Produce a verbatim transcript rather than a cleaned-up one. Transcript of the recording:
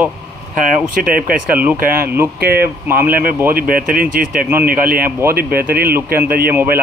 है उसी टाइप का इसका लुक है। लुक के मामले में बहुत ही बेहतरीन चीज़ टेक्नो निकाली है, बहुत ही बेहतरीन लुक के अंदर ये मोबाइल।